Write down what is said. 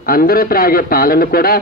అందరూ త్రాగే పాలను కూడా.